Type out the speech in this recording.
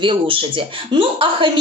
Лошади. Ну, а